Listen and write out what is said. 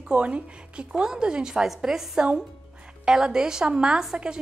Silicone que quando a gente faz pressão, ela deixa a massa que a gente